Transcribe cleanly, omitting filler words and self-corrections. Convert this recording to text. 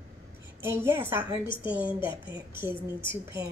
And yes, I understand that kids need two parents.